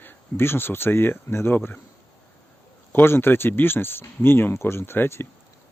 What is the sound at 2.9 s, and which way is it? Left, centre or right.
Speech, left.